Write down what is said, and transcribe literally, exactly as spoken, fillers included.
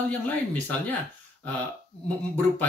Yang lain, misalnya uh, berupa.